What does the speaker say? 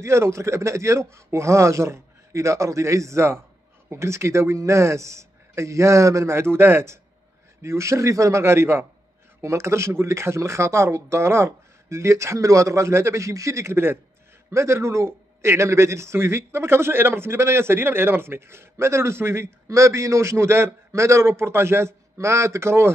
ديالو وترك الأبناء ديالو وهاجر إلى أرض العزة وجلس كيداوي الناس اياما معدودات ليشرف المغاربة. وما نقدرش نقول لك حجم الخطر والضرر اللي تحملوا هذا الراجل هذا باش يمشي لديك البلاد. ما دار له الاعلام البديل السويفي، ما كنهضرش الاعلام الرسمي دابا انايا سالينا من الاعلام الرسمي. ما داروا له السويفي، ما بينوا شنو دار، ما داروا روبورتاجات، ما ذكروه.